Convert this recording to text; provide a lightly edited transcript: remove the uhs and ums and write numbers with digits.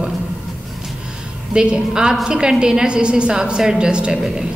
देखिए आपके कंटेनर्स इस हिसाब से एडजस्टेबल है।